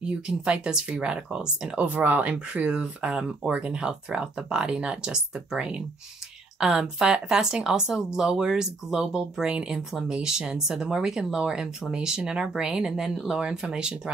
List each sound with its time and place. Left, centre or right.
0.5 s speech: centre
1.9 s speech: right; by 13.4 s centre
13.4 s speech: centre